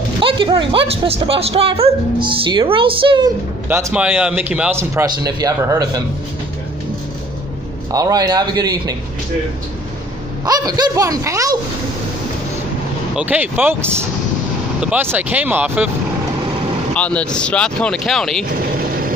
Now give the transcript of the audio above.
Thank you very much, Mr. Bus Driver. See you real soon. That's my Mickey Mouse impression if you ever heard of him. All right, have a good evening. You too. Have a good one, pal. Okay, folks, the bus I came off of on the Strathcona County.